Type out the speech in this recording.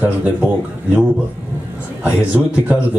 Kažu da je Bog ljubav, a jezuiti kažu da